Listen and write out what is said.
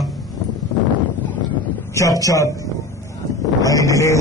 Chapchap Maendeleo.